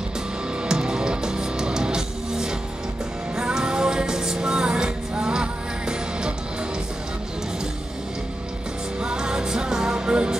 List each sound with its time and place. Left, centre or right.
0.7 s music: centre
9.0 s music: centre